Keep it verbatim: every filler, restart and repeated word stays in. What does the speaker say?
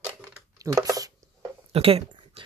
Oops. Okay.